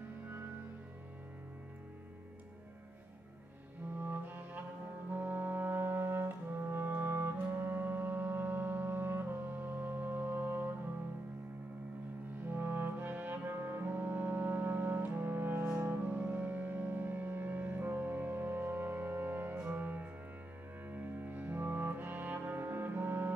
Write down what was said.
(no speech)